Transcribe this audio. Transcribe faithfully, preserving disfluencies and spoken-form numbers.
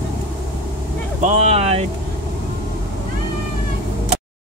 Bye.